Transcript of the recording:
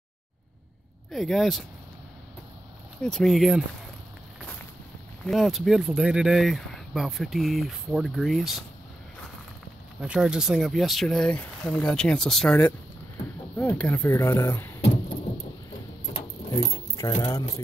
Hey guys, it's me again. You know, it's a beautiful day today, about 54 degrees. I charged this thing up yesterday, haven't got a chance to start it. I kind of figured I'd maybe try it out and see.